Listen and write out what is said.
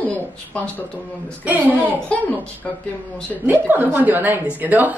を出版したと思うんですけど、その本のきっかけも教えて。猫の本ではないんですけど。